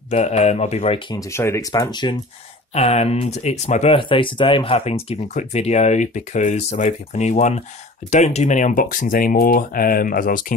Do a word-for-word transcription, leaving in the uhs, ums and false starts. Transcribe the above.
that um, I'll be very keen to show the expansion. And it's my birthday today. I'm having to give you a quick video because I'm opening up a new one. I don't do many unboxings anymore, um, as I was keen.